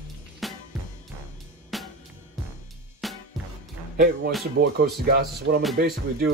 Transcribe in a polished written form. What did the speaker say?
Hey everyone, it's your boy Coach Segassis. What I'm going to basically do